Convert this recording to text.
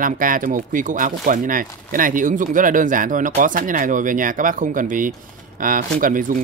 5K cho một khuy cúc áo cúc quần như này. Cái này thì ứng dụng rất là đơn giản thôi, nó có sẵn như này rồi, về nhà các bác không cần phải dùng.